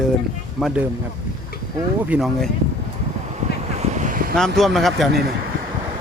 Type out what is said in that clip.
ดินมาเดิมครับ โอ้พี่น้องเลย น้ำท่วมนะครับแถวนี้นี่